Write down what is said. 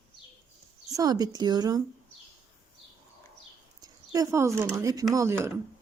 Sabitliyorum ve fazla olan ipimi alıyorum.